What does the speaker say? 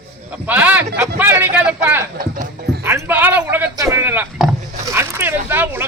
அப்பா தப்பா நினைக்காதப்பா. அன்பால உலகத்தை வெல்லலாம். அன்பு இருந்தா உலகம்.